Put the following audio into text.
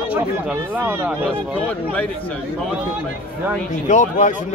Chickens are loud out here, bro. God made it so. God works in.